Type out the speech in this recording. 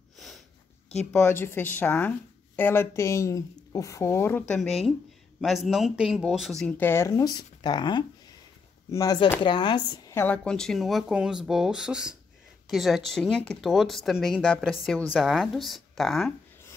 Que pode fechar. Ela tem o forro também, mas não tem bolsos internos, tá? Mas atrás ela continua com os bolsos que já tinha, que todos também dá pra ser usados, tá?